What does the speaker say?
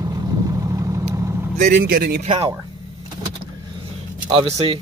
They didn't get any power. Obviously,